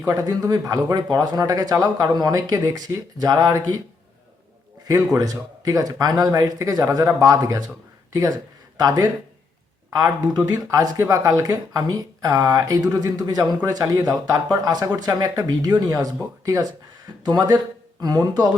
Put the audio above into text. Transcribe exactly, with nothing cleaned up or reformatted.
কটা দিন তুমি ভালো করে পড়াশোনাটাকে চালাও, কারণ অনেককে দেখছি যারা আর কি ফেল করেছো, ঠিক আছে, ফাইনাল ম্যারিট থেকে যারা যারা বাদ গেছো, ঠিক আছে, তাদের আর দুটো দিন, আজকে বা কালকে আমি এই দুটো দিন তুমি যেমন করে চালিয়ে দাও, তারপর আশা করছি আমি একটা ভিডিও নিয়ে আসবো, ঠিক আছে। তোমাদের মন তো।